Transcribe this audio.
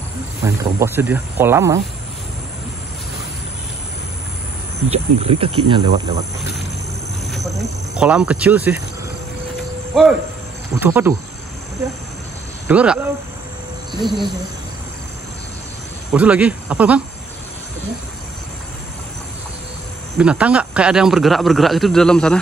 Main terobos dia. Kolam, Mang. Ya, ngeri kakinya lewat-lewat. Kolam kecil sih. Woi. Oh, itu apa tuh? Dengar nggak? Sini, sini, sini. Oh, itu lagi. Apa, Bang? Binatang nggak? Kayak ada yang bergerak-bergerak gitu di dalam sana.